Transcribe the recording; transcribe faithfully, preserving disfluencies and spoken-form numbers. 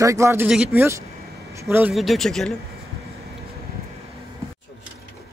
Trafik vardır diye gitmiyoruz. Biraz video çekelim.